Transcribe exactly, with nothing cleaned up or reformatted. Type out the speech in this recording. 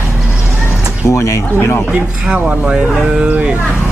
งัวใหญ่พี่น้อง กินข้าวอร่อยเลย